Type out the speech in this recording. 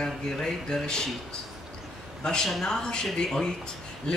גרגירי בראשית. בשנה השביעית.